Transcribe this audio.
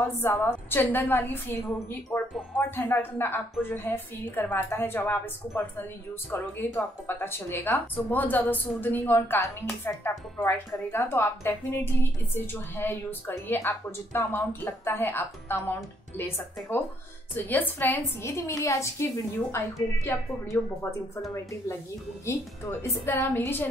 ज़्यादा चंदन वाली फील होगी और बहुत ठंडा ठंडा आपको जो है फील करवाता है। जब आप इसको पर्सनली यूज करोगे तो आपको पता चलेगा। सो बहुत ज़्यादा सूदनिंग और काल्मिंग इफेक्ट आपको प्रोवाइड करेगा। तो आप डेफिनेटली इसे जो है यूज करिए। आपको जितना अमाउंट लगता है आप उतना अमाउंट ले सकते हो। So yes friends, ये थी मेरी आज की video. I hope कि आपको वीडियो बहुत इंफॉर्मेटिव लगी होगी। तो इसी तरह मेरी चैनल